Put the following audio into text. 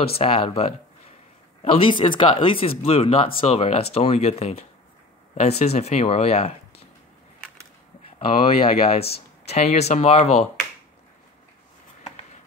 Sad, but at least it's blue, not silver. That's the only good thing. This is Infinity War. Oh yeah. Oh yeah, guys. 10 years of Marvel.